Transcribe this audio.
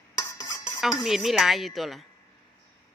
เอ้า มีดมีหลายอยู่ตั๊วล่ะ